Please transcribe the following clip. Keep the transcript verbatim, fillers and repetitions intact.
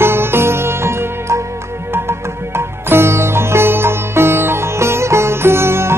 (no speech)